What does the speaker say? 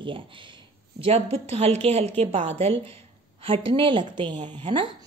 है, जब हल्के हल्के बादल हटने लगते हैं, है ना।